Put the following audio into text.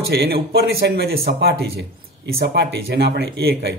છે, એની ઉપરની સાઈડમાં જે સપાટી છે, એ સપાટી જેને આપણે એ કહી.